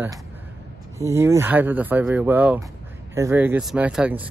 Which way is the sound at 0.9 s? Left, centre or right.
Centre.